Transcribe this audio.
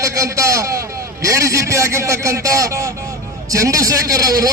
ADGP ಆಗಿರ್ತಕ್ಕಂಥ ಚಂದ್ರಶೇಖರ್ ಅವರು.